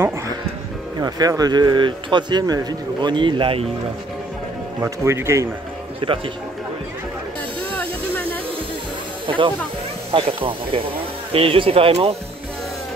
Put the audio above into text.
Et on va faire le troisième vide-grenier live. On va trouver du game. C'est parti. Il y a deux manettes et les deux jeux. D'accord. Ah, 80, ok. Et les jeux séparément?